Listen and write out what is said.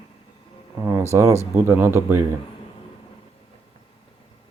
Зараз буде на добиві.